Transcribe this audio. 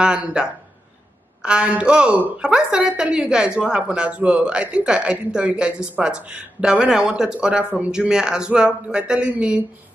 And oh, have I started telling you guys what happened as well? I think I didn't tell you guys this part, that when I wanted to order from Jumia as well, they were telling me